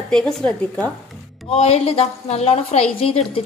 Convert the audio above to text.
പ്രത്യേകം ശ്രദ്ധിക്കുക. ഓയിൽ ഇതാ നല്ലോണം ഫ്രൈ ചെയ്തെടുത്തിട്ട്.